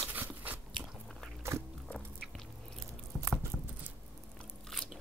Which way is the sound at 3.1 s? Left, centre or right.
Centre.